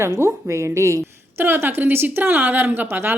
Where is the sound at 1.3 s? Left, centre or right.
Right.